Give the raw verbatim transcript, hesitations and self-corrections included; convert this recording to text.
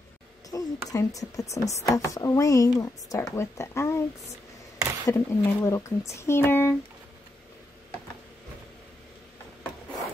Okay, time to put some stuff away. Let's start with the eggs. Put them in my little container.